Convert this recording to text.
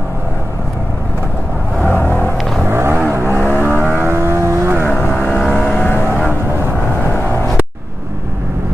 (no speech)